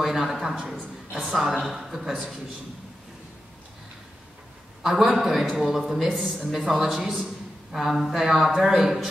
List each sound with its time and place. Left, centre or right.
0.0 s a man's voice: centre
4.8 s a man's voice: centre
6.5 s a man's voice: centre